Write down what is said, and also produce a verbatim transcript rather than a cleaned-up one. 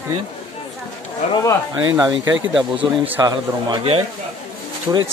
Ани новинкае ки дар бозори ин саҳар даромадиай.